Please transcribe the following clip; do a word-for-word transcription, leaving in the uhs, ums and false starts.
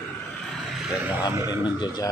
Kaya kami rin nandiyan.